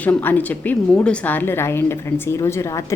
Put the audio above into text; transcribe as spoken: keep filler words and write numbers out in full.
అని చెప్పి మూడు సార్లు రాయండి ఫ్రెండ్స్. ఈరోజు రాత్రి.